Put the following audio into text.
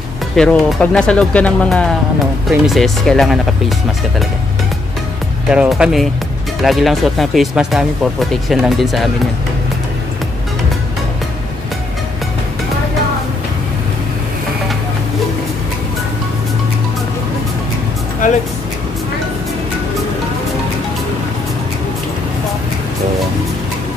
Pero pag nasa loob ka ng mga premises, kailangan naka-face mask ka talaga. Pero kami, lagi lang suot ng face mask namin for protection lang din sa amin yan. Alex. So,